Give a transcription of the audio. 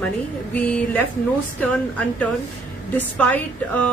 Money. We left no stone unturned despite.